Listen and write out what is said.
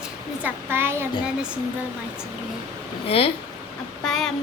അപ്പായി അമ്മേന്റെ സിമ്പിൾ വായിച്ചില്ലേ? ഏ? അപ്പായ.